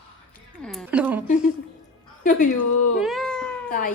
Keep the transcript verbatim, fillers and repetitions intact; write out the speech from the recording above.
ಅಯ್ಯೋ.